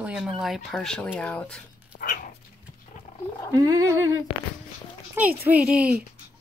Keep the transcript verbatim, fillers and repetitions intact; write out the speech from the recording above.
In the light, partially out. Hey, sweetie.